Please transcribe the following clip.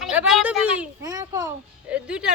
এ বান্ধবী। হ্যাঁ, কও। দুইটা।